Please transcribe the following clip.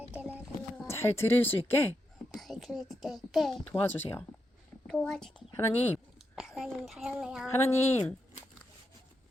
잘 드릴 수 있게 잘 드릴 수 있게 도와주세요. 도와주세요. 하나님, 하나님 사랑해요. 하나님.